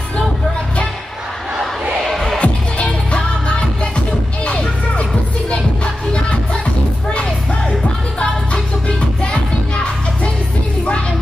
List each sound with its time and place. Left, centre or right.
2.0 s music: centre
2.3 s music: left
8.8 s music: left